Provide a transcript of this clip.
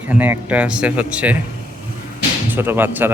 এখানে একটা আছে হচ্ছে ছোট বাচ্চারা।